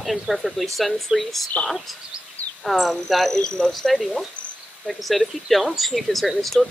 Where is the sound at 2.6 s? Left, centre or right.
Centre.